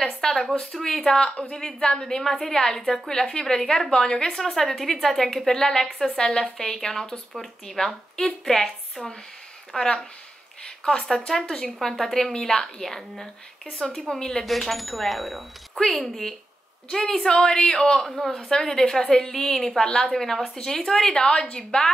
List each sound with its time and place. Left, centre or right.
0.2 s a sound: centre
0.6 s a woman's voice: centre
4.4 s a woman's voice: centre
9.7 s a woman's voice: centre
14.4 s a woman's voice: centre
18.0 s a woman's voice: centre
20.1 s a woman's voice: centre; by 21.6 s left